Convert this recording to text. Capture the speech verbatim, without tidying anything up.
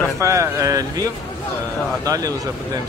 Кафе е, Львів, е, а далі вже подивимося.